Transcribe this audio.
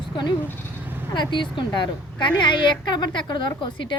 చూసుకొని అలా తీసుకుంటారు. కానీ అవి ఎక్కడ పడితే అక్కడ దొరకవు. సిటీ.